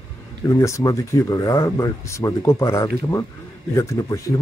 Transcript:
Είναι μια σημαντική δωρεά, ένα σημαντικό παράδειγμα για την εποχή.